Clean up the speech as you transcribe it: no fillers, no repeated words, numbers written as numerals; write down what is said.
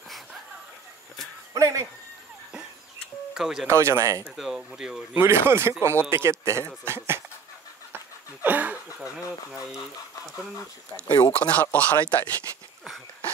買うじゃない。買うじゃない。無料に。無料でこれ持ってけって。そうそうそう。お金ない。え、お金払いたい。